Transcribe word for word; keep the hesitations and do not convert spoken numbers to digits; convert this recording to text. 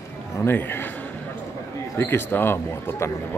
No niin, hikistä aamua tota, no niin.